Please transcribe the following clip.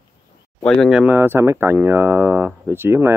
Quay cho anh em xem cái cảnh vị trí hôm nay.